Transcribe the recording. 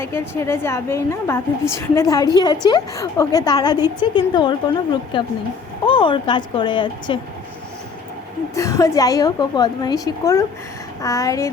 Cycle ছেড়ে যাবেই না, বাপি পিছনে দাঁড়িয়ে আছে, ওকে তাড়া দিচ্ছে, কিন্তু ওর কোনো ভ্রুক্ষেপ নেই, ও ওর কাজ করে যাচ্ছে। তো যাই হোক, ও বদমাইশি করুক। আর।